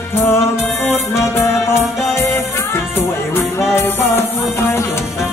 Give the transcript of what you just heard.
ทางสุดมาแต่ตอนใดจึงสวยวิไลฟ้าหัวใจจง